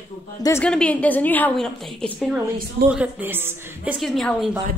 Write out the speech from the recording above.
There's a new Halloween update. It's been released. Look at this. This gives me Halloween vibes.